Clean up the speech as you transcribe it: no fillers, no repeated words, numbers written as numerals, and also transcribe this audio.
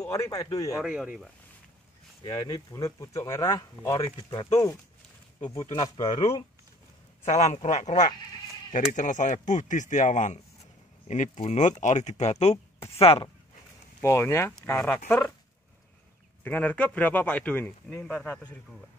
Ori Pak Edo ya? Ori, Pak. Ya, ini bunut pucuk merah, ori di batu, tubuh tunas baru. Salam keruak-keruak dari channel saya Budi Setiawan. Ini bunut ori di batu besar. Pohonnya karakter. Dengan harga berapa Pak Edo ini? Ini 400.000, Pak.